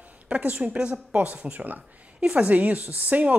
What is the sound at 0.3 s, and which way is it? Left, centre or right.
Speech, right.